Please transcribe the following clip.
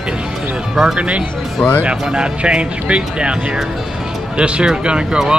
Is burgundy. Right. Now when I change feet down here, this here is going to go